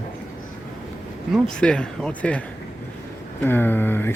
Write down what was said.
Ну все, оце.